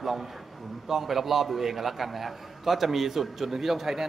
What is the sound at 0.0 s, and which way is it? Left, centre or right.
A man's voice, centre.